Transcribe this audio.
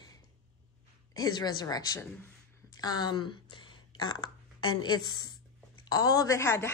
His resurrection. And it's all of it had to